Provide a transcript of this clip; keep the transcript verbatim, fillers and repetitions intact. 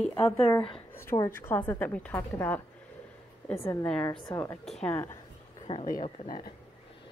The other storage closet that we talked about is in there, so I can't currently open it.